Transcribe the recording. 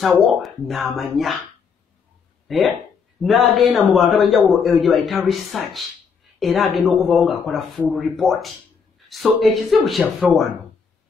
Musawo n'amanya, eh? N'agenda mu bantu ab'enjawulo, eyo gye bayita research, era agenda okuvawo ng'akola full report. So ekizibu kyaffe wano.